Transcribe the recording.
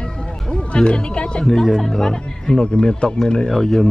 នេះយើងនៅគេមានតុមានអីឲ្យយើង។